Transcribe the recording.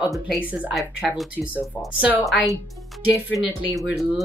Of the places I've traveled to so far. So I definitely would